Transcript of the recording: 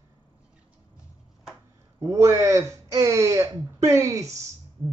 With a base